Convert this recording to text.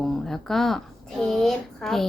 แล้วก็ เทปครับ เท